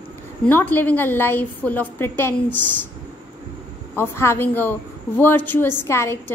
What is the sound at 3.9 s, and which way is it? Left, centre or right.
A woman's voice, centre.